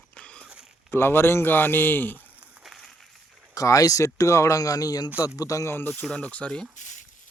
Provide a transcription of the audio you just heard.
Flowering కానీ కాయ set కావడం కానీ ఎంత అద్భుతంగా ఉందో చూడండి ఒకసారి.